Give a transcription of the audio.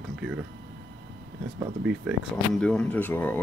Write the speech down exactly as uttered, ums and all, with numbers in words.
Computer. It's about to be fixed. So I'm gonna do, I'm just gonna